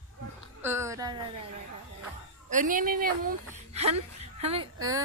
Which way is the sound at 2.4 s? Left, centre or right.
Right.